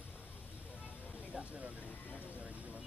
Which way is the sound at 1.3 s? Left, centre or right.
Centre.